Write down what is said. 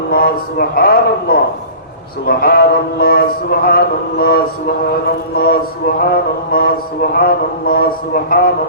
সুবহানাল্লাহ, সুবহানাল্লাহ, সুবহানাল্লাহ, সুবহানাল্লাহ, সুবহানাল্লাহ, সুবহানাল্লাহ, সুবহানাল্লাহ।